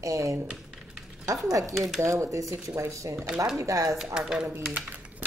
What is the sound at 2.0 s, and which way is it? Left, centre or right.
A woman's voice, right.